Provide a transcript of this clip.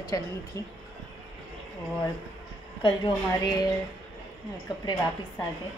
चली थी और कल जो हमारे कपड़े वापस आ गए।